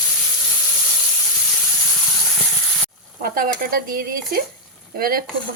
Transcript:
পাতা বাটাটা দিয়ে দিয়েছি। এবারে খুব